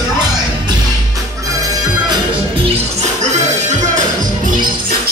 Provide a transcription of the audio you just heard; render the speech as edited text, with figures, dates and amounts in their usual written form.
The right. Reverse, reverse.